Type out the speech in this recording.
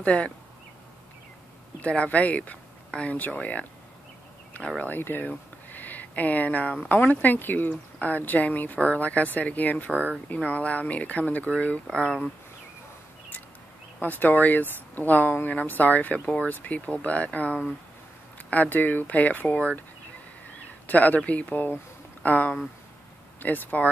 That I vape, I enjoy it. I really do. And I want to thank you, Jaymie, for, like I said again, for, you know, allowing me to come in the group. My story is long, and I'm sorry if it bores people, but I do pay it forward to other people as far